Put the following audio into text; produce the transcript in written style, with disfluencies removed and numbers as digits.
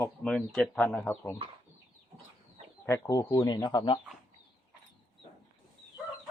67,000นะครับผม แพ็คคู่คู่นี้เนาะครับเนาะ